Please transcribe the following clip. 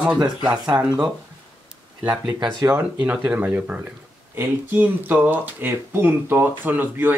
Vamos desplazando la aplicación y no tiene mayor problema. El quinto punto son los